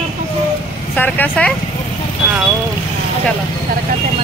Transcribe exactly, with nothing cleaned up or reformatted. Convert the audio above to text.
Circus है, आओ चलो। सर्कस है।